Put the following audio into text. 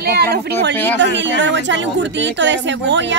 A los frijolitos y luego echarle un curtidito de cebolla.